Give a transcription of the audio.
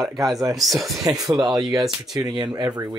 Guys, I'm so thankful to all you guys for tuning in every week.